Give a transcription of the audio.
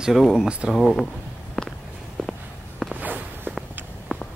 चलो मस्त रहो।